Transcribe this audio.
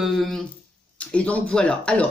Et donc voilà. Alors,